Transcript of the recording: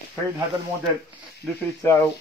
كاين هذا ال modèle le prix تاعو.